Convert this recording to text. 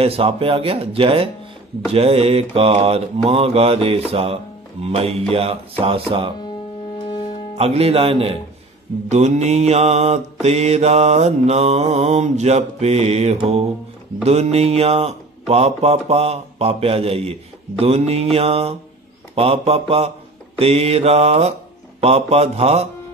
सा पे आ गया, जय जयकार मा गा रे सा मैया सा सा। अगली लाइन है, दुनिया तेरा नाम जपे हो, दुनिया पा पा पा, पा पे आ जाइए, दुनिया पा पा पा तेरा पापा धा।